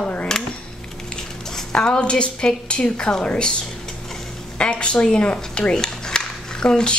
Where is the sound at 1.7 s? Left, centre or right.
Centre.